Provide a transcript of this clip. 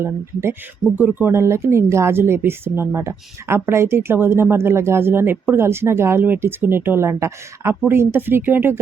అంటే ముగ్గురు కోడళ్ళకి నేను గాజులు వేపిస్తున్నాను అనమాట. అప్పుడైతే ఇట్లా వదిన మరదల గాజులు అని ఎప్పుడు కలిసినా గాజులు పెట్టించుకునేటోళ్ళంట. అప్పుడు ఇంత ఫ్రీక్వెంట్గా.